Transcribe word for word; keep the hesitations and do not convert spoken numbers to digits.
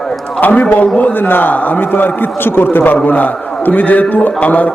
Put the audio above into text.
আমি বলবো যে না, আমি তোমার কিচ্ছু করতে পারবো না, তুমি যেহেতু আমার।